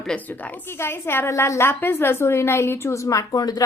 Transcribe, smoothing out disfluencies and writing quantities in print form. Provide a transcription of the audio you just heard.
Bless you guys. Okay guys, ಯಾರೆಲ್ಲ lapis ಲಸೂಲಿನ ಇಲ್ಲಿ choose ಮಾಡ್ಕೊಂಡಿದ್ರು.